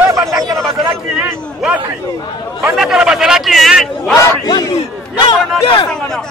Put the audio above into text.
Bandakala bazalaki wapi? Bandakala bazalaki wapi? Yango wana tosangana.